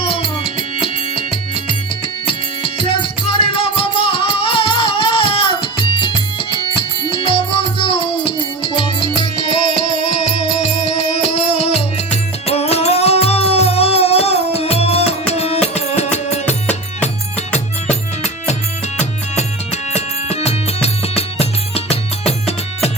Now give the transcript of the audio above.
শেষ করিলাম আমার নবযৌবন গো।